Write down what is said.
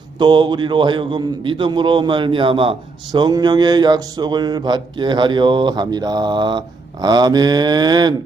또 우리로 하여금 믿음으로 말미암아 성령의 약속을 받게 하려 함이라. 아멘.